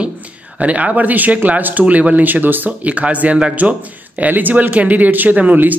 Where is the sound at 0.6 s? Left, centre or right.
Right.